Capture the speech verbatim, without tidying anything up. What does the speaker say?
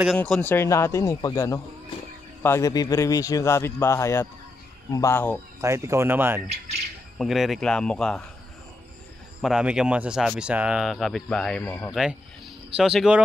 Talagang concern natin eh pag ano, pag napiperwisyo yung kapitbahay at baho, kahit ikaw naman magrereklamo ka, marami kang masasabi sa kapitbahay mo, okay? So siguro.